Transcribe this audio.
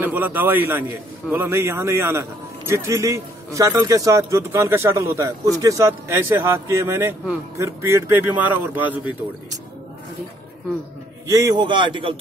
बोला दवाई लानी है, बोला नहीं यहाँ नहीं आना था। चिट्ठी ली शटल के साथ, जो दुकान का शटल होता है उसके साथ ऐसे हाथ किए मैंने, फिर पीठ पे भी मारा और बाजू भी तोड़ दी। यही होगा आर्टिकल।